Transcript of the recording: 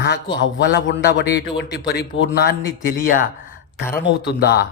నాకు అవ్వల ఉండబడేటువంటి పరిపూర్ణాన్ని తెలియ తరమవుతుందా?